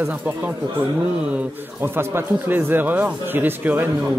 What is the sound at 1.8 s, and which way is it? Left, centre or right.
A man's voice, right.